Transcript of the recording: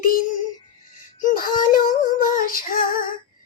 দিন ভালোবাসা।